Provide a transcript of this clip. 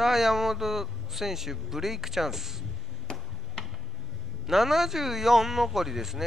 あ山本選手ブレイクチャンス。74残りですね。